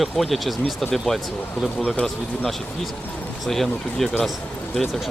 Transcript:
Виходячи з міста Дебальцево, коли був якраз відвід наших військ, загинув тоді якраз, здається, якщо